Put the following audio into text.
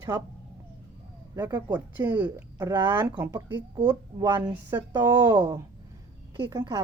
Shop แล้วก็กดชื่อร้านของปากิ๊กกู๊ดวันสโต ขี้ข้างคาว.